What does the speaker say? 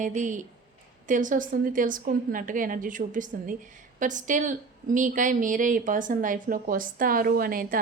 అనేది తెలిసొస్తుంది, తెలుసుకుంటున్నట్టుగా ఎనర్జీ చూపిస్తుంది. But still మీకై మీరే ఈ పర్సన్ లైఫ్లోకి వస్తారు అని అయితే.